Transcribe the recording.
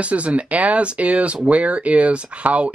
This is an as is, where is, how